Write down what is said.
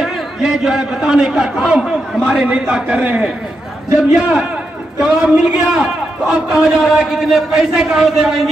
ये जो है बताने का काम हमारे नेता कर रहे हैं। जब यह जवाब मिल गया तो अब कहा जा रहा है कि इतने पैसे कहां से आएंगे।